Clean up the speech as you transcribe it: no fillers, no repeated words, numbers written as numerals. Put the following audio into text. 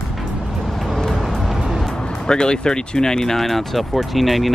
Regularly $32.99, on sale $14.99.